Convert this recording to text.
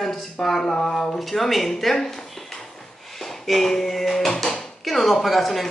Tanto si parla ultimamente e che non ho pagato neanche.